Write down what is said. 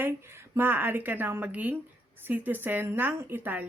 Maaari ka nang maging citizen ng Italy.